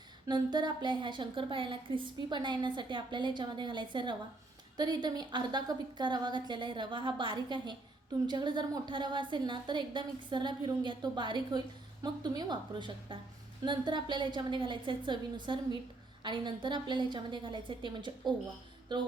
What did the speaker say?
नंतर आपल्या ह्या शंकरपाळ्याला क्रिस्पीपणा येण्यासाठी आपल्याला ह्याच्यामध्ये घालायचं आहे रवा. तर इथं मी अर्धा कप इतका रवा घातलेला आहे. रवा हा बारीक आहे. तुमच्याकडे जर मोठा रवा असेल ना तर एकदा मिक्सरला फिरून घ्या, तो बारीक होईल, मग तुम्ही वापरू शकता. नंतर आपल्याला ह्याच्यामध्ये घालायचं आहे चवीनुसार मीठ आणि नंतर आपल्याला ह्याच्यामध्ये घालायचं आहे ते म्हणजे ओवा. तर